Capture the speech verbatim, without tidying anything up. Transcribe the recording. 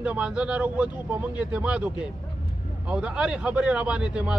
د مانځه نه راووتو، په مونږ اعتماد وکړي او د هرې خبرې را باندې اعتماد.